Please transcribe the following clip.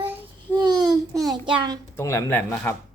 เหนื่อยจัง ตรงแหลมๆนะครับ